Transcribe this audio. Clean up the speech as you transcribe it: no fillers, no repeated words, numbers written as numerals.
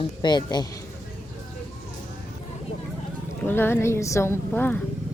Pwede. Wala na yung Zumba.